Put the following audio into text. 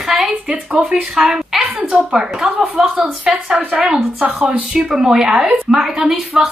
Dit koffieschuim. Echt een topper. Ik had wel verwacht dat het vet zou zijn, want het zag gewoon super mooi uit. Maar ik had niet verwacht